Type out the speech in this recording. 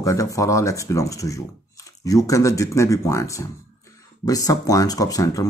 जब for all x belongs to U, U के अंदर जितने भी पॉइंट्स हैं भाई सब पॉइंट्स को आप सेंटर।